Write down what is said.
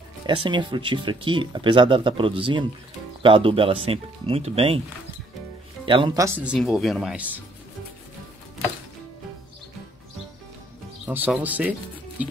Essa minha frutífera aqui, apesar dela estar produzindo, porque eu adubo ela sempre muito bem, ela não está se desenvolvendo mais. Então é só você ir.